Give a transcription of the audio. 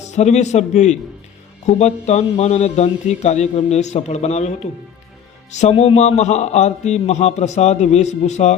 સર્વે સભ્યોએ ખૂબ જ તન, મન અને ધનથી કાર્યક્રમને સફળ બનાવ્યો હતો. સમૂહમાં મહાઆરતી, મહાપ્રસાદ, વેશભૂષા.